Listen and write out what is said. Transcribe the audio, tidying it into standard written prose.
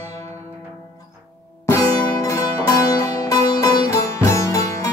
(no speech)